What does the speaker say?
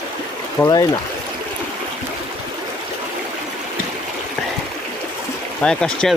Kolejna. Ta jakaś ciężka.